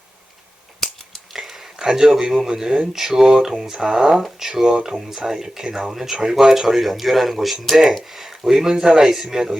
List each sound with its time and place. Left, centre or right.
1.4 s a sound: centre
2.5 s speech: centre
4.1 s speech: centre